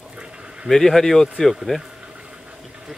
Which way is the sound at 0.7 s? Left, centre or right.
Centre.